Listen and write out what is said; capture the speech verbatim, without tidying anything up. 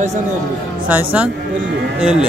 Sakson ellik. Sakson ellik. Ellik.